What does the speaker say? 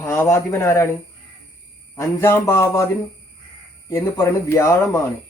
ഭാവാധിപൻ ആരാണ്? അഞ്ചാം ഭാവാധിപൻ എന്ന് പറയുന്നത് വ്യാഴമാണ്.